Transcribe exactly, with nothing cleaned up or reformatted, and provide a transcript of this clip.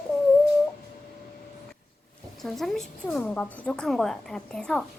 전 삼십 초는 뭔가 부족한 것 같아서.